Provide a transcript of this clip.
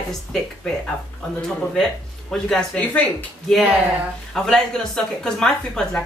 This thick bit up on the top of it. What do you guys think? Do you think? Yeah. I feel like it's gonna suck it because my fupa is like.